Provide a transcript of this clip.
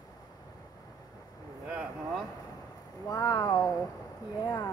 Look at that, huh? Wow. Yeah.